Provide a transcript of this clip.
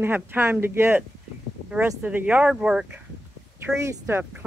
Have time to get the rest of the yard work, tree stuff.